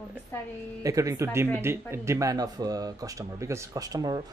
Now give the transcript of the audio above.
According to demand of customer, because customer.